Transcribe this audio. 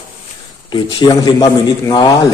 Tui thianghlim a minute 5.